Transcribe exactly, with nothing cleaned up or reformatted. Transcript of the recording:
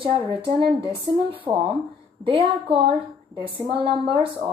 Which are written in decimal form, they are called decimal numbers.